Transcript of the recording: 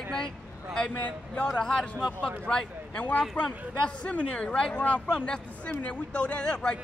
Man. Hey man, y'all the hottest motherfuckers, right? And where I'm from, that's seminary, right? Where I'm from, that's the seminary. We throw that up right